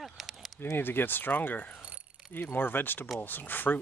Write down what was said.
You need to get stronger. Eat more vegetables and fruit.